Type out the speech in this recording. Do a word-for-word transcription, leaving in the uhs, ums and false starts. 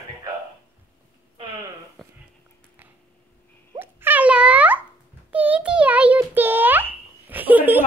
Hello? Didi, are you there?